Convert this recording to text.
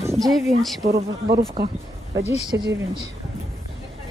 9, borówka 29.